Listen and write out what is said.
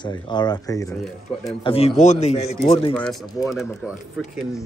Say R.I.P. So yeah, got them. Have you worn these? Worn these? Price. I've worn them. I've got a freaking